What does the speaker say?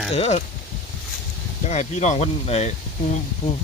เออ จังไงพี่น้องคนไอ้ผู้